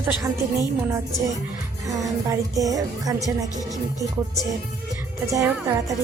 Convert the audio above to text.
তো শান্তি নেই, মনে হচ্ছে বাড়িতে কাঁদছে নাকি কী করছে। তো যাই হোক, তাড়াতাড়ি।